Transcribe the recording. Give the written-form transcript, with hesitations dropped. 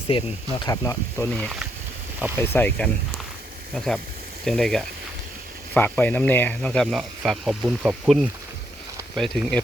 เซนเนาะครับเนาะตัวนี้ เอาไปใส่กัน นะครับจึงได้ก็ ฝากไปน้ำแน่เนาะครับเนาะฝากขอบบุญขอบคุณ ไปถึง